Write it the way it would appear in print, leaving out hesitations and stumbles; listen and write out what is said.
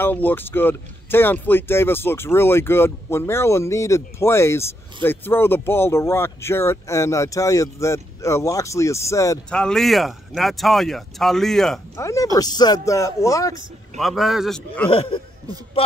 Looks good. Tayon Fleet Davis looks really good. When Maryland needed plays, they throw the ball to Rock Jarrett, and I tell you that Loxley has said... Talia, not Talia. Talia. I never said that, Lox. My bad. Just...